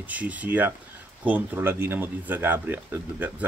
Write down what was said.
Ci sia contro la Dinamo di Zagabria.